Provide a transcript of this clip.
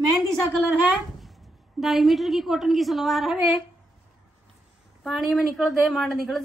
मेहंदी सा कलर है, 2.5 मीटर की कॉटन की सलवार है वे, पानी में निकल दे मांड निकल।